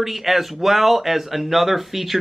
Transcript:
as well as another featured